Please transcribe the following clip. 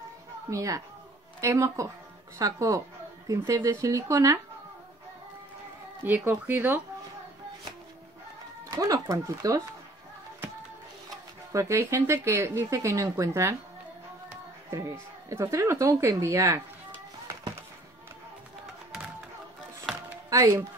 Mira, hemos sacó pincel de silicona y he cogido unos cuantitos, porque hay gente que dice que no encuentran. Tres. Estos tres los tengo que enviar. Hay